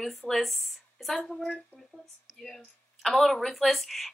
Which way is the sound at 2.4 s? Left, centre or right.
Centre.